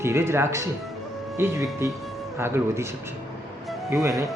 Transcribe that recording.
ધીરજ રાખશે એ જ વ્યક્તિ આગળ વધી શકશે, એવું એને.